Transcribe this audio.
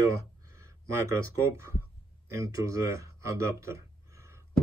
Microscope into the adapter.